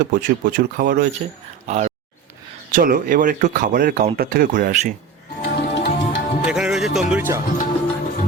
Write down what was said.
প্রচুর প্রচুর খাবার রয়েছে। আর চলো এবার একটু খাবারের কাউন্টার থেকে ঘুরে আসি। এখানে রয়েছে তন্দুরি চা।